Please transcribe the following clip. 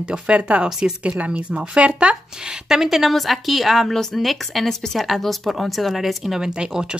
Oferta o si es que es la misma oferta. También tenemos aquí los NYX en especial a 2 por 11 dólares y 98.